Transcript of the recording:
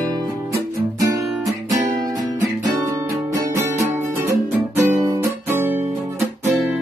(no speech)